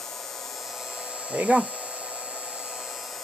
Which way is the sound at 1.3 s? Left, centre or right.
Right.